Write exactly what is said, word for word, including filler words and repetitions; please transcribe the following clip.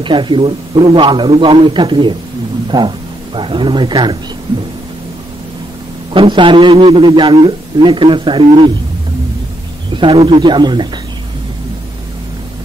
Kaafiruun rubu la, rubu mooy quatrième. Quart. Waaw, nee na mooy quart bi. Kon saar yooyu ñuy bëgg a jàng nekk na saar yu rëy, saar wu tuuti amul nekk.